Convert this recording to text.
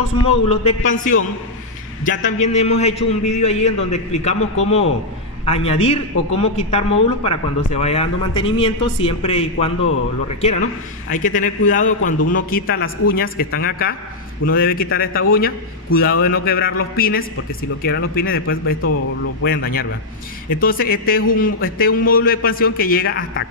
Módulos de expansión, ya también hemos hecho un vídeo allí en donde explicamos cómo añadir o cómo quitar módulos para cuando se vaya dando mantenimiento, siempre y cuando lo requiera, ¿no? Hay que tener cuidado cuando uno quita las uñas que están acá. Uno debe quitar esta uña, cuidado de no quebrar los pines, porque si lo quiebran los pines después esto lo pueden dañar, ¿verdad? Entonces este es un módulo de expansión que llega hasta